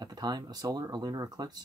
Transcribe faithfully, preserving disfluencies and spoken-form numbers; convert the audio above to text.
At the time of solar or lunar eclipse,